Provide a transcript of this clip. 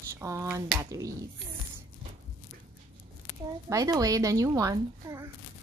On batteries. By the way, the new one.